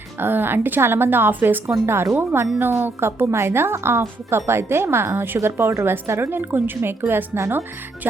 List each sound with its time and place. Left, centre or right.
0.2 s a woman's voice: right
2.1 s a woman's voice: right